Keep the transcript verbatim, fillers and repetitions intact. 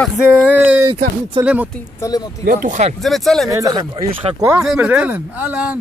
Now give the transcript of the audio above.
זה, קח, מצלם אותי, מצלם אותי. לא תוכל. זה מצלם, מצלם. יש לך כוח בזה? זה מצלם, אהלן.